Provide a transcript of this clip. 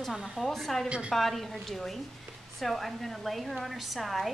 On the whole side of her body are doing. So I'm going to lay her on her side.